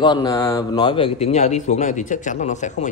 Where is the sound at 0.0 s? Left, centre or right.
Centre.